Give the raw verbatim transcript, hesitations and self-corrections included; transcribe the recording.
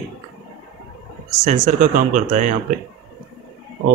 Sensor का काम करता है यहाँ पे।